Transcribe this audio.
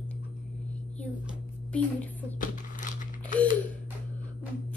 You beautiful.